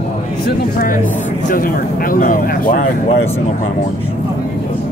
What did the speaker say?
Sentinel Prime doesn't work. I love Why is Sentinel Prime orange?